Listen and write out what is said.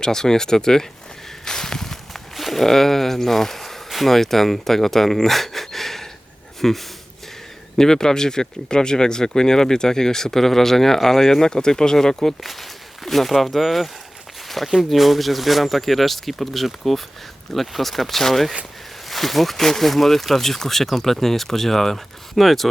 Czasu niestety. No i ten. Niby prawdziwek zwykły, nie robi to jakiegoś super wrażenia, ale jednak o tej porze roku naprawdę w takim dniu, gdzie zbieram takie resztki podgrzybków lekko skapciałych, dwóch pięknych młodych prawdziwków się kompletnie nie spodziewałem. No i cóż.